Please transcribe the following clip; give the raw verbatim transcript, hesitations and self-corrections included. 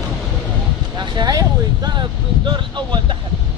يا أخي هي هو الدور الأول تحت.